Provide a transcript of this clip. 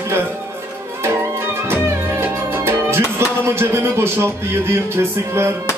Cüzdanımı cebimi boşalttı yediğim kesikler.